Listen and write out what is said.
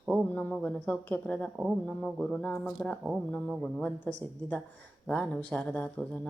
ओम नमो गणसौख्यप्रदा, ओम नमो गुरुनामग्रा, ओम नमो गुणवंत सिद्धिदा, गानविशारदा तुझ.